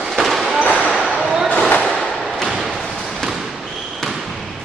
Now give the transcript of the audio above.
4.